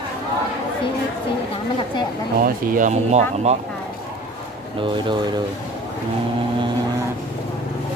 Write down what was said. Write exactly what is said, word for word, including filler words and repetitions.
สีสีนะมันอยากแซ่บแล้ว อ๋อสีเอ่อหมอกๆกันบ่ โดยโดยโดยอืม